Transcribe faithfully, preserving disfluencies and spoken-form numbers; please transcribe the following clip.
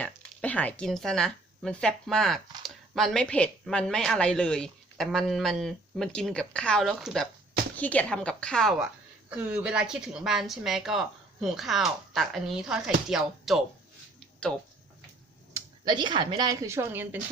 ไปหากินซะนะ มันแซ่บมาก มันไม่เผ็ด มันไม่อะไรเลย แต่มันมันมันกินกับข้าวแล้วคือแบบขี้เกียจทำกับข้าวอ่ะ คือเวลาคิดถึงบ้านใช่ไหมก็หุงข้าว ตักอันนี้ทอดไข่เจียวจบ จบ และที่ขาดไม่ได้คือช่วงนี้มันเป็น